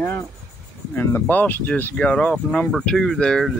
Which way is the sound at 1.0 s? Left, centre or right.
Left.